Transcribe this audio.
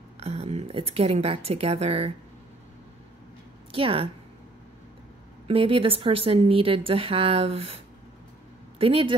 It's getting back together. Yeah. Maybe this person needed to have,